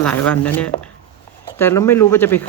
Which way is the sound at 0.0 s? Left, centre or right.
Centre.